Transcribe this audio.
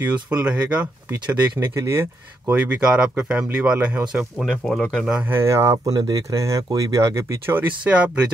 Useful रहेगा पीछे देखने के लिए। कोई भी कार आपके फैमिली वाला है उसे उन्हें फॉलो करना है या आप उन्हें देख रहे हैं कोई भी आगे पीछे, और इससे आप।